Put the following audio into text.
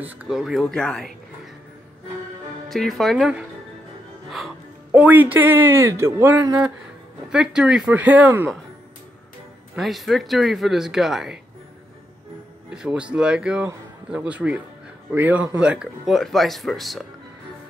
The real guy. Did you find him? Oh, he did! What a victory for him! Nice victory for this guy. If it was Lego, then it was real. Real Lego. What, vice versa.